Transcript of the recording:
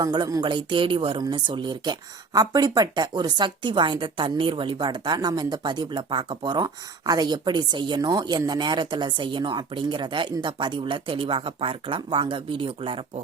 உங்களை தேடி வரும்னு சொல்லியிருக்கேன். அப்படிப்பட்ட ஒரு சக்தி வாய்ந்த தண்ணீர் வழிபாடு தான் நம்ம இந்த பதிவில் பார்க்க போகிறோம். அதை எப்படி செய்யணும், எந்த நேரத்தில் செய்யணும் அப்படிங்கிறத இந்த பதிவில் தெளிவாக பார்க்கலாம். வாங்க வீடியோக்குள்ளார போகலாம்.